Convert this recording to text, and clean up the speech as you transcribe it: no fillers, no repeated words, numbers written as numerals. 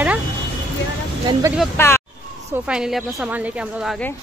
है ना Ganpati Bappa. So finally अपना सामान लेके हम लोग आ गए।